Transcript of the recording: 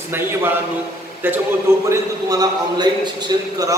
नाहीये बाळांनो. त्याच्यामुळे तोपर्यंत तुम्हाला ऑनलाईन शिक्षण करावं.